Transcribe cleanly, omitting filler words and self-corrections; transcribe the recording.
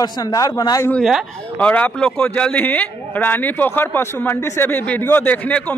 और शानदार बनाई हुई है। और आप लोग को जल्द ही रानीपोखर पशु मंडी से भी वीडियो देखने को